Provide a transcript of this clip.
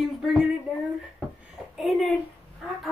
He was bringing it down, and then I